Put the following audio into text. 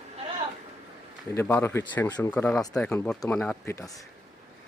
এটা 12 fit sanction করা রাস্তা, এখন বর্তমানে 8 ফিট আছে।